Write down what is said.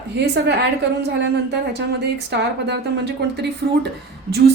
हे सगळं ॲड करून झाल्यानंतर ह्याच्यामध्ये एक स्टार पदार्थ म्हणजे कोणतरी फ्रूट ज्यूस.